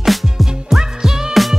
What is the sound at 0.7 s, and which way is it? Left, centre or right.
Music, centre.